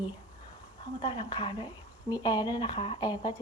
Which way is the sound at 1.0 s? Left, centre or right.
Centre.